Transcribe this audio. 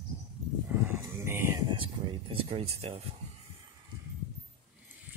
Oh man, that's great. That's great stuff.